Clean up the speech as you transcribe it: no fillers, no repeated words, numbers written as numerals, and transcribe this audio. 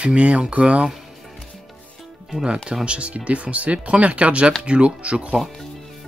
Fumée encore. Oula, terrain de chasse qui est défoncé. Première carte Jap du lot, je crois.